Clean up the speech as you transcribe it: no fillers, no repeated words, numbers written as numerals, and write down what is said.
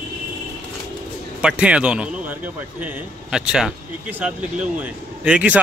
पट्ठे हैं दोनों? दोनों घर के पट्ठे हैं। अच्छा, एक ही साथ निकले हुए हैं। एक ही साथ।